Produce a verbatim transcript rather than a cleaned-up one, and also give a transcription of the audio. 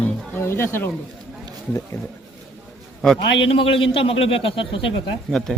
ಇದೆ ಸರ್ ಒಂದು. ಇದೆ ಇದೆ. ಆ ಹೆಣ್ಣು ಮಗಳಿಗಿಂತ ಮಗಳು ಬೇಕಾ ಸರ್, ಸೊಸೆ ಬೇಕಾ? ಮತ್ತೆ.